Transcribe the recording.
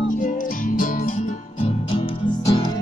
(no speech)